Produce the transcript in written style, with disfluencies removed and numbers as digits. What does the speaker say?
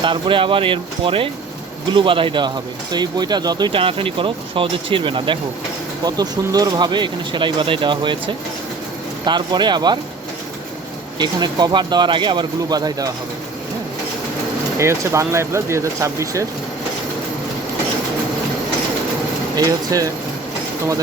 তারপরে আবার এর পরে গ্লু বাধাই দেওয়া হবে। তো এই বইটা যতই টানাটানি করো সহজে ছিঁড়বে না। দেখো কত সুন্দরভাবে এখানে সেলাই বাধাই দেওয়া হয়েছে। তারপরে আবার এখানে কভার দেওয়ার আগে আবার গ্লু বাধাই দেওয়া হবে। হ্যাঁ, এই হচ্ছে বাংলা A+ 2026-এর। এই হচ্ছে তোমাদের।